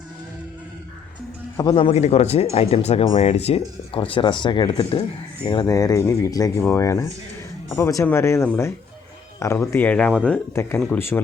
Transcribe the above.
അപ്പോൾ നമുക്കിനി കുറച്ച് ഐറ്റംസൊക്കെ മേടിച്ച് കുറച്ച് റെസ്റ്റൊക്കെ എടുത്തിട്ട് ഞങ്ങൾ നേരെ ഇനി വീട്ടിലേക്ക് പോവുകയാണ്. അപ്പോൾ മച്ചന്മാരെ, നമ്മുടെ 67ാമത് തെക്കൻ കുരിശുമല.